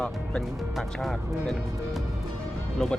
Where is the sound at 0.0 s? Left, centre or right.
Centre.